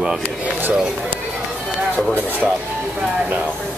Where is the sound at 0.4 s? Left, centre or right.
Right.